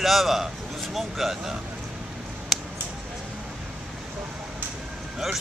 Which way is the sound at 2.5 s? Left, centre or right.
Centre.